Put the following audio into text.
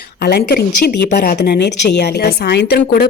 అలంకరించి దీపారాధన అనేది చేయాలి. సాయంత్రం కూడా.